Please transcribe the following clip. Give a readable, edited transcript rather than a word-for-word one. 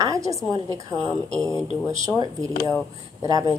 I just wanted to come and do a short video that I've been